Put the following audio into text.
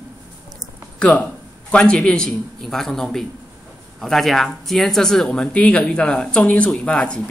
铬关节变形引发痛痛病。好，大家，今天这是我们第一个遇到的重金属引发的疾病。